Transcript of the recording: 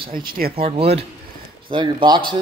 HDF hardwood. So there are your boxes.